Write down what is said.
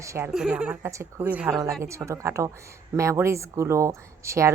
Share করি। আমার কাছে খুবই ভালো লাগে ছোটোখাটো মেমোরিজগুলো শেয়ার।